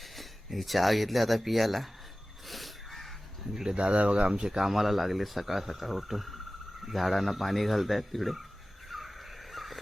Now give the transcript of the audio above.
ही चहा घेतली आता पियाला. इकडे दादा बघा आमचे कामाला लागले सकाळ सकाळ उठून, झाडांना पाणी घालतायत तिकडे.